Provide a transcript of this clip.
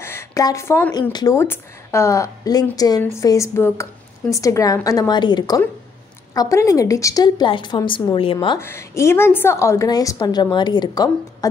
Platform includes LinkedIn, Facebook, Instagram அந்த மாதிரி இருக்கும். அப்புறம் நீங்கள் டிஜிட்டல் பிளாட்ஃபார்ம்ஸ் மூலியமாக ஈவெண்ட்ஸை ஆர்கனைஸ் பண்ணுற மாதிரி இருக்கும்.